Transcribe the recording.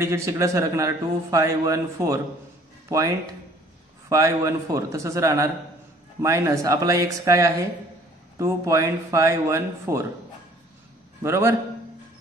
Digits इकडं सरकणार, 2514.514 तसंच राहणार, मायनस आपला एक्स काय आहे? 2.514, बरोबर.